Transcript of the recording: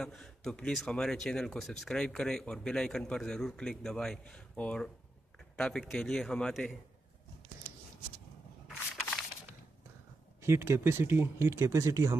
तो प्लीज़ हमारे चैनल को सब्सक्राइब करें और बेल आइकन पर ज़रूर क्लिक दबाएं। और टॉपिक के लिए हम आते हैं। हीट कैपेसिटी हम।